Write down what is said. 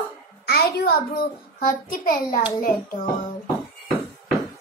આ રહ્યું આપણું સૌથી પહેલા લેટર.